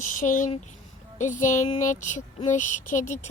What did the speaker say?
Şeyin üzerine çıkmış kedi.